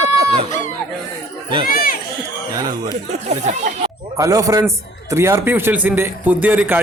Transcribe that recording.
ഞാനാ വിളിച്ചാ. Hello friends, 3RP വിഷ്വൽസിന്റെ പുതിയൊരു.